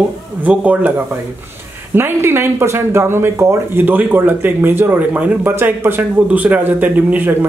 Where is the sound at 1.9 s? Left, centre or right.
Right.